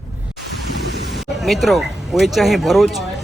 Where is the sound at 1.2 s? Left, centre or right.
Centre.